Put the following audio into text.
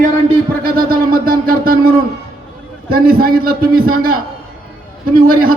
Guarantee प्रकाशदादाला मतदान करतात म्हणून. त्यांनी सांगितलं, तुम्ही सांगा, तुम्ही वरी हात.